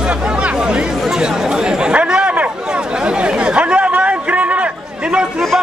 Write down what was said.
Vogliamo anche i nostri.